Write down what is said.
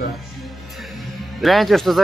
Гляньте, что за